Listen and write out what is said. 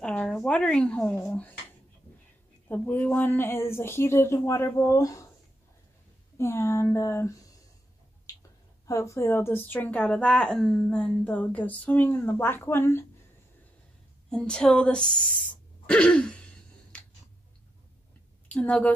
Our watering hole. The blue one is a heated water bowl, and hopefully they'll just drink out of that, and then they'll go swimming in the black one until this and they'll go